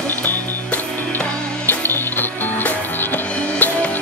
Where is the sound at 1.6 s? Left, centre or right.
Left.